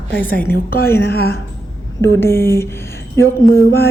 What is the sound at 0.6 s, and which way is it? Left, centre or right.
Speech, left.